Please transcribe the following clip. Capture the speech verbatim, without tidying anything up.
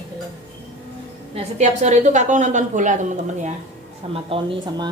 Nah, setiap sore itu Kakong nonton bola teman-teman ya, sama Tony sama.